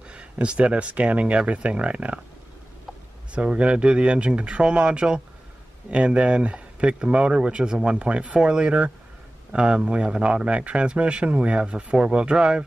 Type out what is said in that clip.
instead of scanning everything right now. So we're going to do the engine control module and then pick the motor, which is a 1.4 liter. We have an automatic transmission, we have a four-wheel drive.